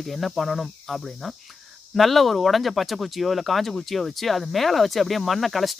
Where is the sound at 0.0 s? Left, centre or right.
Centre.